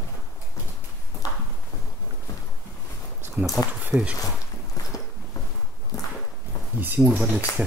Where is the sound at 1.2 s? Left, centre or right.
Left.